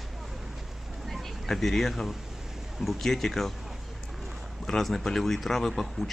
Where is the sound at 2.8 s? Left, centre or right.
Centre.